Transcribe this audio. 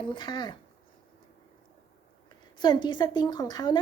ค่ะ ส่วน G-string ของเขานะ